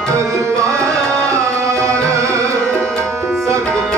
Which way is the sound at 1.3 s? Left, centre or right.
Right.